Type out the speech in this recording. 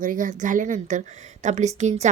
वगैरे झाल्यानंतर तर आपली स्किन.